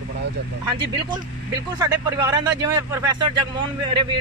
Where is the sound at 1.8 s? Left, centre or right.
Centre.